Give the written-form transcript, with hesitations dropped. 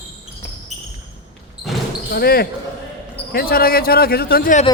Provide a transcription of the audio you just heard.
까비. 괜찮아, 괜찮아. 계속 던져야 돼.